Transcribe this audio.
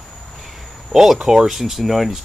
All the cars since the 90s.